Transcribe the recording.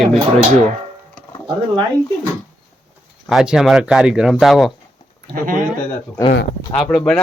મિત્રો, જુઓ, આ છે અમારા કારીગર. હમતા આપણે બના.